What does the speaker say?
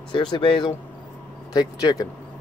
Seriously, Basil? Take the chicken.